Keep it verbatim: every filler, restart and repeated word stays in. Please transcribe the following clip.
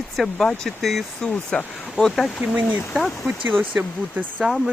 Бачити Ісуса. Отак і мені так хотілося бути саме.